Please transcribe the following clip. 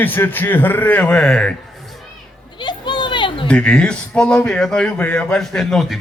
Тисячі гривень. 2,5. 2,5, вибачте, ну.